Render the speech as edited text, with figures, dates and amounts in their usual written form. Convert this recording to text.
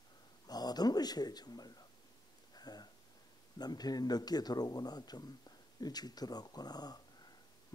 모든 것이에요, 정말로. 예. 남편이 늦게 들어오거나 좀 일찍 들어왔거나.